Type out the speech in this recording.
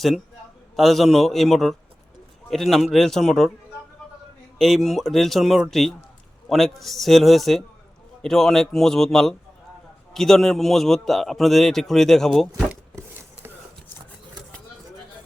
তাদের জন্য এই মোটর, এটির নাম রেলসন মোটর। এই রেলসন মোটরটি অনেক সেল হয়েছে। এটা অনেক মজবুত মাল। কী ধরনের মজবুত আপনাদের এটি খুলে দেখাবো।